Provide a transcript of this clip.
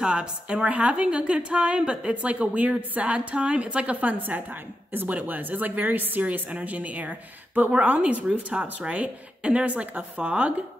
And we're having a good time, but it's like a weird, sad time. It's like a fun, sad time is what it was. It's like very serious energy in the air. But we're on these rooftops, right? And there's like a fog.